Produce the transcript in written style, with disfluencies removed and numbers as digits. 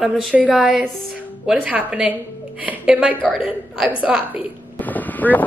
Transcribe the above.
I'm gonna show you guys what is happening in my garden. I'm so happy. Roof